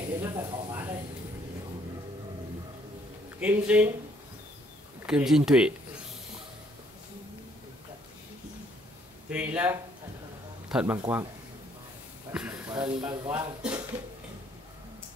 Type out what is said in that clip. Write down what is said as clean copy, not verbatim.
Rất là khó hóa đây. Kim sinh. Kim sinh thủy. Thủy là thận bàng quang. Thận bàng quang.